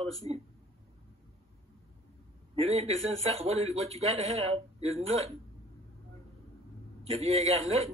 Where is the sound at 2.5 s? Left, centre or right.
Right.